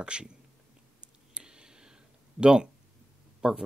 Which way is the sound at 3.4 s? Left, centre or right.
Right.